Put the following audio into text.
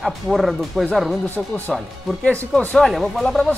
A porra do coisa ruim do seu console. Porque esse console, eu vou falar pra